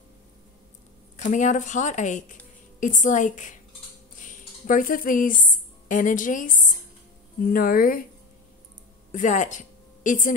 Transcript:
Coming out of heartache. It's like both of these energies know that it's an